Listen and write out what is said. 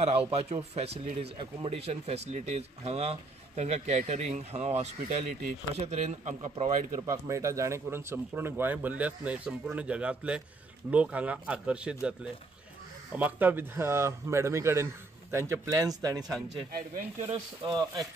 रावपाच्यो facilities, accommodation facilities, हांगा तांकां catering, हांगा हॉस्पिटॅलिटी कशे तरेन आमकां प्रोवायड करपाक मेळटा, जाणे करून संपूर्ण गोंय भरलेच न्हय, संपूर्ण जगांतले लोक हांगा आकर्शीत जातले. मागता मॅडमी कडेन तांचे प्लॅन्स तांणी सांगचे. एडवेंचरस.